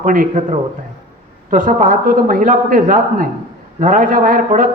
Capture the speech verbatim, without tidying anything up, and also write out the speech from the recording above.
आपण एकत्र होत आहे. तसं पाहतो तर महिला कुठे जात नाही, घराच्या बाहेर पडत.